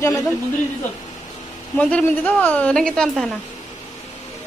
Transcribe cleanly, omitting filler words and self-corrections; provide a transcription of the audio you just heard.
ᱡᱚᱢᱮᱫ ᱫᱚ? ᱢᱩᱱᱫᱽᱨᱤ ᱫᱚ ᱢᱩᱱᱫᱽᱨᱤ ᱢᱩᱱᱫᱽᱨᱤ ᱫᱚ ᱨᱮᱸᱜᱮᱡ ᱛᱮᱢ ᱛᱟᱦᱮᱱᱟ᱾